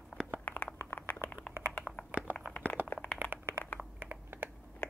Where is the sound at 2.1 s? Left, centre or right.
Right.